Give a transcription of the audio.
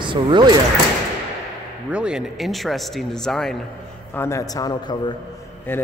So really an interesting design on that tonneau cover. And